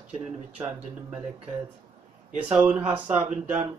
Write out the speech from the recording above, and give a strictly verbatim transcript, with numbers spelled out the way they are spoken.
ችንን ብቻ እንድንመለከት፣ የሰውን ሐሳብ እንዳን